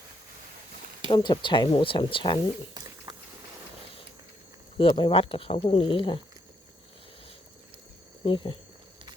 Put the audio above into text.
ต้มฉับไฉหมูสามชั้น เพื่อไปวัดกับเขาพรุ่งนี้ค่ะ นี่ค่ะ